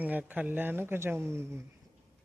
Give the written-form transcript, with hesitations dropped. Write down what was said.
ఇంకా కళ్యాణ్ కొంచెం.